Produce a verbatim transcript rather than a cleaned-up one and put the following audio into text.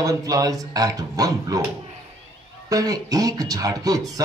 Seven flies at one blow. તેણે એક ઝાટકે જ.